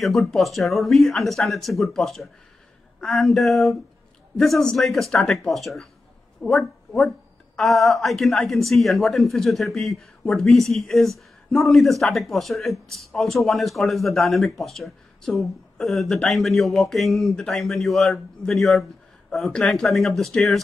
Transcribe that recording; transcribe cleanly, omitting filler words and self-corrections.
A good posture, or we understand it's a good posture. And this is like a static posture. What I can see, and what in physiotherapy what we see is not only the static posture, it's also one is called as the dynamic posture. So the time when you're walking, the time when you are climbing up the stairs.